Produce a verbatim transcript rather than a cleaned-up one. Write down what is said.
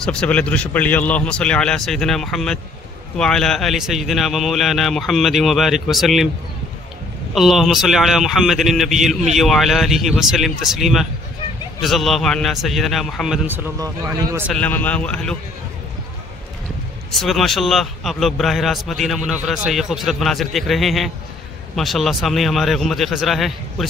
सबसे पहले दुरूद पढ़ लिया। अल्लाहुम्मा सल्ली अला सय्यिदिना मुहम्मद व अला आलि सय्यिदिना व मौलाना मुहम्मद व बारिक वसल्लिम। अल्लाहुम्मा सल्ली अला मुहम्मदिन नबिय्यिल उम्मी व अला आलिहि वसल्लिम तस्लीमा। जज़ल्लाहु अन्ना सय्यिदना मुहम्मदन सल्लल्लाहु अलैहि वसल्लम मा हुवा अहलुहु। इस वक्त माशाअल्लाह आप लोग बराह रास्त मदीना मुनव्वरा से ये खूबसूरत मनाज़िर देख रहे हैं। माशाअल्लाह सामने हमारे गुम्बद खज़रा है और।